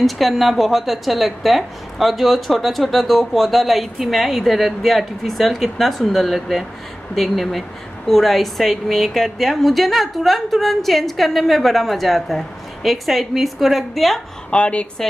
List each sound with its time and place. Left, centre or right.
0.0 s a woman's voice: centre
14.5 s speech: left